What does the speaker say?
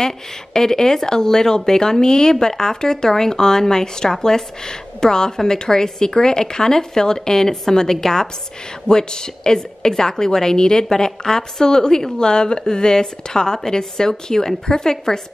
It is a little big on me, but after throwing on my strapless bra from Victoria's Secret, it kind of filled in some of the gaps, which is exactly what I needed. But I absolutely love this top. It is so cute and perfect for